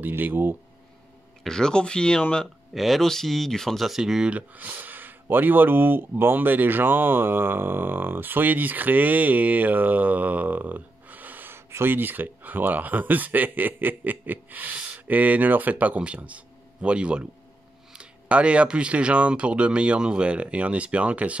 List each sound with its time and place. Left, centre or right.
0.0 s speech: right
1.4 s speech: centre
2.7 s speech: centre
3.8 s speech: centre
4.3 s speech: right
11.5 s speech: right